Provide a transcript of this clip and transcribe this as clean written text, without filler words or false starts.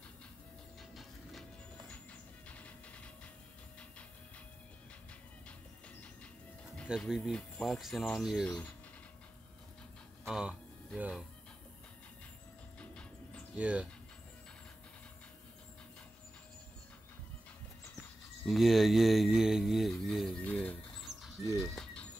Cause we be flexing on you. Yo. Yeah. Yeah.